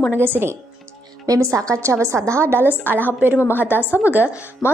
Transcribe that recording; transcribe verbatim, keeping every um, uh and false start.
මුණ ගැසිණි. මෙම සාකච්ඡාව සඳහා ඩලස් අලහප්පෙරුම මහතා සමග.